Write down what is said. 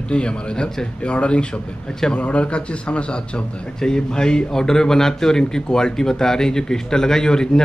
नहीं है हमारा इधर। अच्छा। ये ऑर्डरिंग शॉप है। अच्छा। और ऑर्डर का चीज़ हमेशा अच्छा होता है। अच्छा, ये भाई ऑर्डर में बनाते हैं और इनकी क्वालिटी बता रहे हैं। जो क्रिस्टल लगा ये ओरिजिनल।